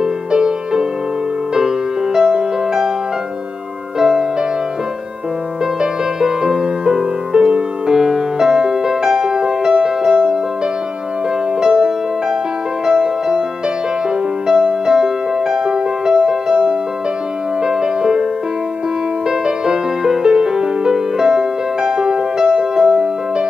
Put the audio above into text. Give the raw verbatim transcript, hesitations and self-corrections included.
(no speech)